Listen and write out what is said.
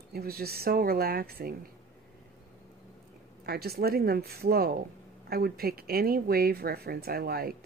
It was just so relaxing. I just letting them flow. I would pick any wave reference I liked.